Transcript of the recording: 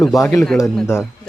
ಬಾಗಿಲುಗಳಿಂದ.